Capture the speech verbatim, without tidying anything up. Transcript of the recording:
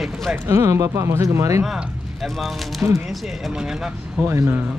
Geprek. Eh, Bapak maksudnya kemarin. Karena emang hobinya sih emang enak. Oh, enak.